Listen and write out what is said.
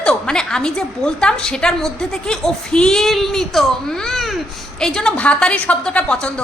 তো মানে আমি যে বলতাম সেটার মধ্যে থেকেই ও ফিল নিত। এই জন্য ভাতারি শব্দটা পছন্দ।